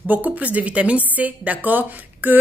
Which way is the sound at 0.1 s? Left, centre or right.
Right.